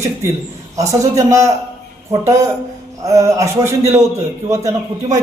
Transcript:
शकतील, असं जो त्यांना खोटं आश्वासन दिलं होतं किंवा त्यांना खोटी माहिती.